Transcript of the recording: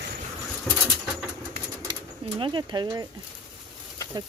Muab koj thawv, thawv.